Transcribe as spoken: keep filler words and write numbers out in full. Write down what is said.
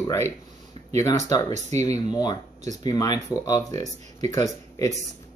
Right? You're gonna start receiving more. Just be mindful of this because it's